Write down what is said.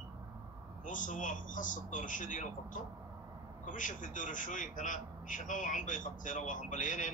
Muuse waa ku khasab doorashadii inuu qabto. Komishanka doorashooyinkana shaqo wacan bay qabteenoo waa hambalyeynayna.